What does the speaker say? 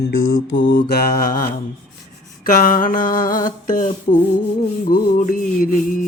കൊണ്ടുപോകാം. കാണാത്ത പൂങ്കുടിലിൽ.